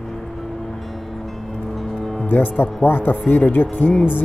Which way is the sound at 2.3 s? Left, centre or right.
Left.